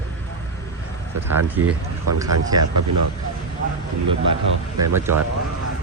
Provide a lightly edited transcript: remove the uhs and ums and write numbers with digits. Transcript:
สถานที่ค่อนข้างแคบครับพี่น้อง ผมรถมาเข้าได้มาจอด